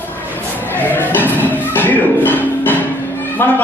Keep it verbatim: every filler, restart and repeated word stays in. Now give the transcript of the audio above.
వీరు మన.